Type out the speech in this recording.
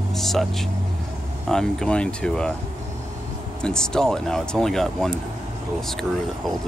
such. I'm going to install it now. It's only got one little screw that holds